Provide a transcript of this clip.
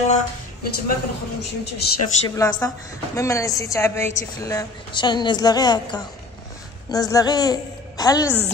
يلا من تما كنخرجوا نمشيو نتعشاو في شي بلاصة. المهم أنا نسيت عبايتي في شان نازله غير هكا، نازله غير بحال.